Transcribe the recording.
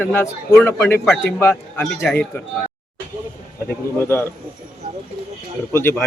त्यांना पूर्णपणे पाठिंबा आम्ही जाहीर करतो आहे. अधिकृत उमेदवार घरकुलचे.